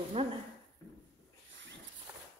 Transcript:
นั่นน่ะ